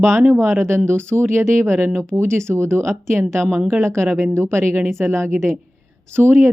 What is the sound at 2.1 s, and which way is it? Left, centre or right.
Speech, right.